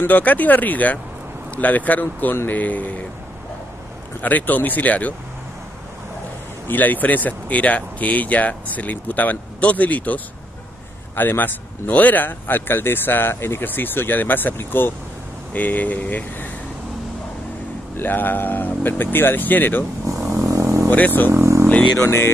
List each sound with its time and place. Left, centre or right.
0.0 s speech: left
4.2 s speech: left
6.7 s speech: left
17.9 s speech: left
20.3 s vehicle: right
20.9 s speech: left
21.3 s speech: right
22.0 s speech: left